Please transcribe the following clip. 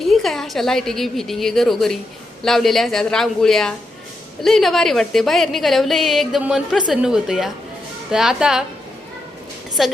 ही काय अशा लाईटिंगी फिटिंगी घरोघरी लावलेल्या असतात, रांगोळ्या, लय ना भारी वाटते. बाहेर निघाल्यावर लय एकदम मन प्रसन्न होतं या. तर आता.